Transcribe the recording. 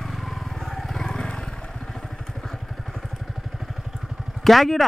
क्या गिरा?